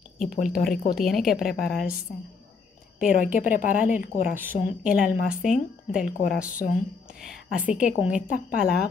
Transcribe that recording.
Y Puerto Rico tiene que prepararse. Pero hay que preparar el corazón, el almacén del corazón. Así que con estas palabras,